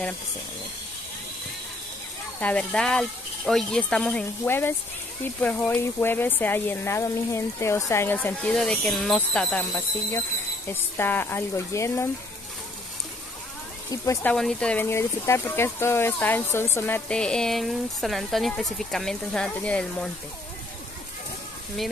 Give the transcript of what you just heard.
Gran piscina, miren. La verdad, hoy estamos en jueves y pues hoy jueves se ha llenado, mi gente, o sea, en el sentido de que no está tan vacío, está algo lleno. Y pues está bonito de venir a disfrutar porque esto está en Sonsonate, en San Antonio, específicamente en San Antonio del Monte. Miren.